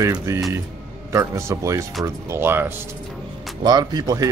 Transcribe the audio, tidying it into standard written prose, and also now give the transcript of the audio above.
Save the Darkness Ablaze for the last. A lot of people hate